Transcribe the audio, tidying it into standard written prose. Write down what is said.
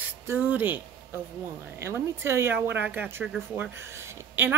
Student of one. And let me tell y'all what I got triggered for. And